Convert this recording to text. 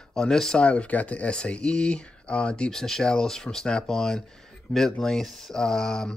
On this side, we've got the SAE deeps and shallows from Snap-on, mid-length.